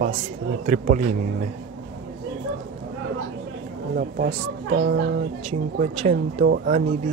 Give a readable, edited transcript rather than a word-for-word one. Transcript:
Pasta di Tripolin. La pasta 500 anni di.